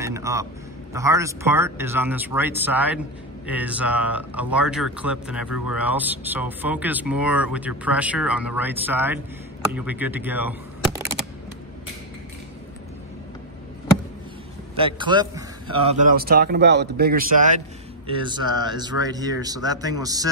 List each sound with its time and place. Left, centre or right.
0.0 s a man's voice: centre
14.8 s a man's voice: centre